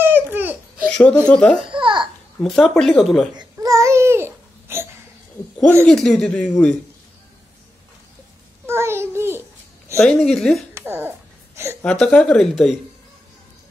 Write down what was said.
शोधत होता? मग सापडली का तुला? नाही. कोण घेतली होती तुझी गोळी? ताईने घेतली. आता काय करायली ताई?